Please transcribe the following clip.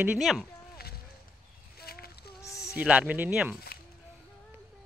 มิลเลนเนียม ศิลาดมิลเลนเนียม